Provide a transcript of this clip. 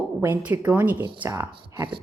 Went to gone이겠죠. Have.